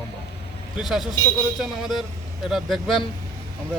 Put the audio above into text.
Police আশ্বস্ত করেছেন আমাদের, এটা দেখবেন। আমরা।